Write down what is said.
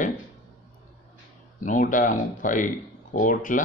130 కోట్ల.